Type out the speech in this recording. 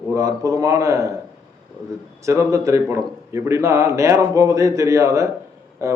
ஒரு அற்புதமான சிறந்த திரைப்படம். எப்படின்னா நேரம் போவதே தெரியாத.